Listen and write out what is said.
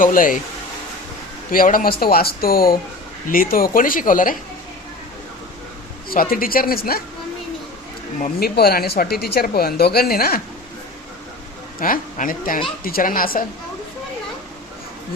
शिकवलंय? तू एवढा मस्त वाचतो, लिहितो, कोणी शिकवलं रे? स्वाती टीचरनेच ना? मम्मी पण आणि स्वाती टीचर पण, दोघांनी ना? हा, आणि त्या टीचरांना असं.